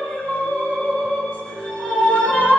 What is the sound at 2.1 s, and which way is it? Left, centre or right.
Music, left.